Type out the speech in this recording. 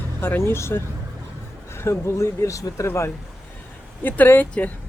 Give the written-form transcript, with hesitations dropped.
А раніше були більш витривалі. І третє.